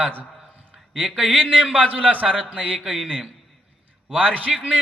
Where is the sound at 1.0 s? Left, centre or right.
Centre.